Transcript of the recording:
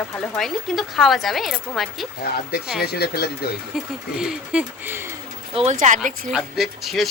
ভালো হয়নি, কিন্তু খাওয়া যাবে এরকম আর কি। হ্যাঁ, অর্ধেক ছিঁড়ে ছিঁড়ে ফেলে দিতে হয়েছে। ও বলছে অর্ধেক ছিঁড়ে, অর্ধেক ছিঁড়ে।